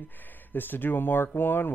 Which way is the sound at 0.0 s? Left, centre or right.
Left.